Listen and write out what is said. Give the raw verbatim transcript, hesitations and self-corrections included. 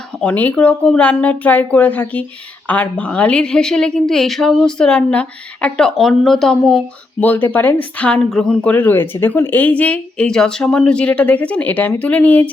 অনেক রকম রান্না ট্রাই করে থাকি, আর বাঙালির হেসেলে কিন্তু এই সমস্ত রান্না একটা অন্যতম বলতে পারেন স্থান গ্রহণ করে রয়েছে। দেখুন, এই যে এই যৎসামান্য জিরেটা দেখেছেন, এটা আমি তুলে নিয়েছি।